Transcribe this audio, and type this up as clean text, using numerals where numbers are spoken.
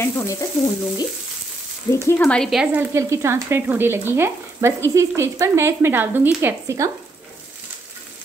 होने तक भून लूँगी। देखिए हमारी प्याज हल्की हल्की ट्रांसपेरेंट होने लगी है। बस इसी स्टेज पर मैं इसमें डाल दूंगी कैप्सिकम।